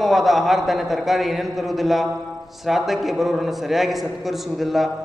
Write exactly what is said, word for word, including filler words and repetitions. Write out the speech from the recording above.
ಆಹಾರ ಧಾನ್ಯ, ತರಕಾರಿ ಏನೇನು ತರುವುದಿಲ್ಲ. ಶ್ರಾದ್ದಕ್ಕೆ ಬರುವವರನ್ನು ಸರಿಯಾಗಿ ಸತ್ಕರಿಸುವುದಿಲ್ಲ.